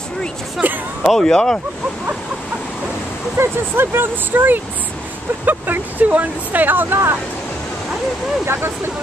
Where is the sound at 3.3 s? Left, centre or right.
Right.